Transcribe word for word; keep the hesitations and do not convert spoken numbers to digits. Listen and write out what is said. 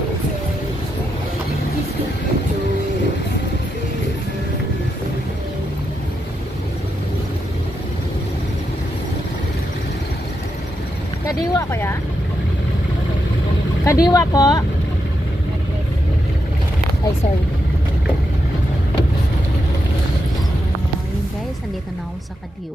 Kadiwa kuya? Kadiwa po? Ay, sorry. So, yun guys, nandito na ako sa Kadiwa.